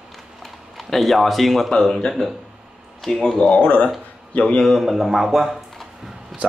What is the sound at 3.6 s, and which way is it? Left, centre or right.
Speech, left.